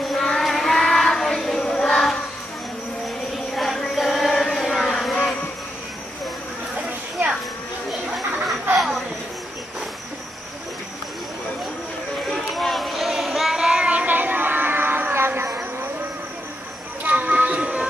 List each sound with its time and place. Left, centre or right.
0.0 s child singing: centre
3.5 s a sound: centre
8.7 s insect: centre
12.3 s child singing: centre
13.8 s music: right
17.0 s music: right